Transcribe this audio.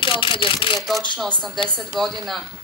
Kad je prije točno 80 godina.